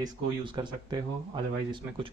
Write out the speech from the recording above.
को यूज़ कर सकते हो, अदरवाइज इसमें कुछ।